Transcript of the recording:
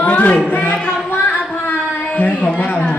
ไม่ถูก แค่คำว่าอภัย แค่คำว่าอภัย